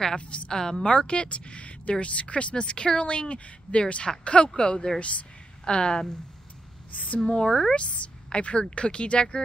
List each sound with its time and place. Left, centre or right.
0.5 s a woman's voice: centre
6.9 s speech: left
7.2 s a woman's voice: left